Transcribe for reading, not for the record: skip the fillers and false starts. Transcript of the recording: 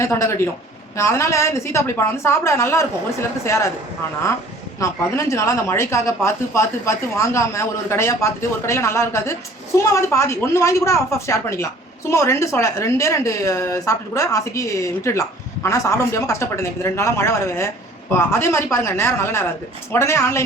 தொண்டை கட்டிடும். அதனால இந்த சீத்தாப்பழி பழம் வந்து சாப்பிட நல்லா இருக்கும், ஒரு சிலருக்கு சேராது. ஆனால் நான் 15 நாளாக அந்த மழைக்காக பார்த்து பார்த்து பார்த்து வாங்காம ஒரு ஒரு கடையாக பார்த்துட்டு, ஒரு கடையில் நல்லா இருக்காது, சும்மா வந்து பாதி ஒன்று வாங்கி கூட of of share பண்ணிக்கலாம். சும்மா ஒரு ரெண்டு சொலை ரெண்டே ரெண்டு சாப்பிட்டுட்டு கூட ஆசைக்கு விட்டுடலாம். ஆனால் சாப்பிட முடியாமல் கஷ்டப்பட்டேன். இப்போ 2 நாளாக மழை வரவே. இப்போ அதே மாதிரி பாருங்க, நேரம் நல்ல நேரம் இருக்குது. உடனே ஆன்லைன்.